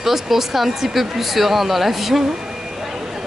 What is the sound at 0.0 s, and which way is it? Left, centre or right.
Speech, centre.